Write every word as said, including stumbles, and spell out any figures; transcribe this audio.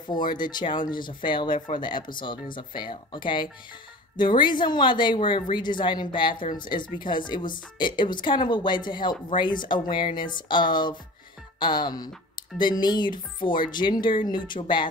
Therefore, the challenge is a fail. Therefore, the episode is a fail. Okay. The reason why they were redesigning bathrooms is because it was it, it was kind of a way to help raise awareness of um, the need for gender neutral bathrooms.